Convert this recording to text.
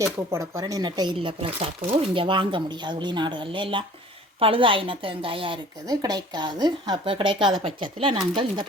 பூ போட போகிறேன். என்னட்ட இல்லை புலசா பூ, இங்கே வாங்க முடியாது. வெளிநாடுகளில் எல்லாம் பழுதாயின தேங்காயாக இருக்குது, கிடைக்காது. அப்போ கிடைக்காத பட்சத்தில் நாங்கள் இந்த